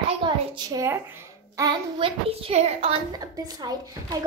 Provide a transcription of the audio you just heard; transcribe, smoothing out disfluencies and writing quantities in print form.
I got a chair, and with the chair on beside, I